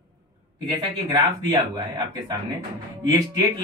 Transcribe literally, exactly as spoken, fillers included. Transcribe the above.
कि जैसा कि ग्राफ दिया हुआ है आपके सामने, ये स्ट्रेट।